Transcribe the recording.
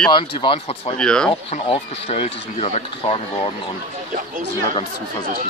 Die waren vor 2 Wochen auch schon aufgestellt, die sind wieder weggetragen worden und wir sind da ganz zuversichtlich.